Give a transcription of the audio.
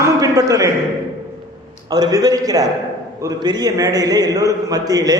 நாமும் பின்பற்ற வேண்டும். அவர் விவரிக்கிறார், ஒரு பெரிய மேடையிலே எல்லோருக்கும் மத்தியிலே.